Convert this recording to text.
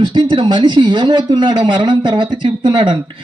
సృష్టించిన మనిషి ఏమవుతున్నాడో మరణం తర్వాత చెబుతున్నాడు.